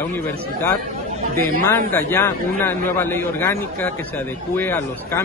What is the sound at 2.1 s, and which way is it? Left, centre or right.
A man's voice, centre.